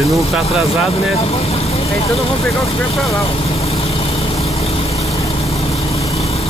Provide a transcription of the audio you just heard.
Não tá atrasado, né? Então nós vamos pegar o que tiver pra lá, ó.